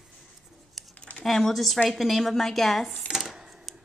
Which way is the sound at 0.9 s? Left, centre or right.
Left.